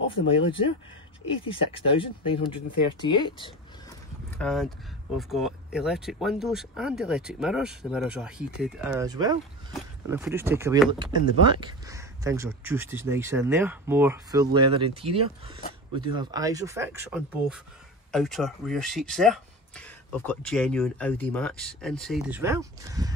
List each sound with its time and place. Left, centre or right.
1.4 s speech: centre
4.3 s speech: centre